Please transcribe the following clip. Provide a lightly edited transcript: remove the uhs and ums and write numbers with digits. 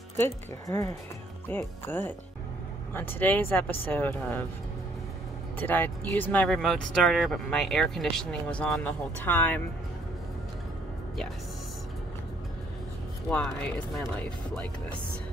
Good girl. Very good. On today's episode of Did I use my remote starter but my air conditioning was on the whole time? Yes. Why is my life like this?